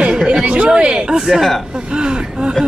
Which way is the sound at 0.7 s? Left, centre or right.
Right.